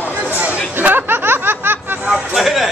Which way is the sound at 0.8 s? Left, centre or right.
Right.